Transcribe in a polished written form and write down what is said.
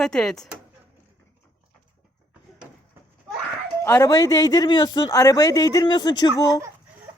Dikkat et. Arabayı değdirmiyorsun. Arabaya değdirmiyorsun çubuğu.